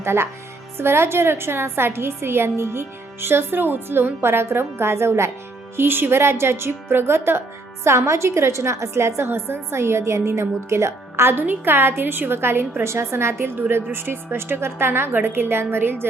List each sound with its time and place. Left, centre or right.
0.0 s a woman's voice: right
7.9 s a woman's voice: right